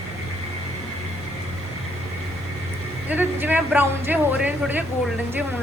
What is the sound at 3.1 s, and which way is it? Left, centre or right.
Speech, centre.